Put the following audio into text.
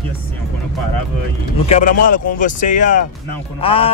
Assim, ó, quando eu parava em... No quebra-mola, quando você ia... Não, quando eu parava.